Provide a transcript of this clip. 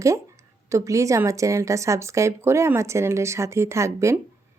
তো প্লিজ আমার চ্যানেলটা সাবস্ক্রাইব করে আমার চ্যানেলের সাথেই থাকবেন।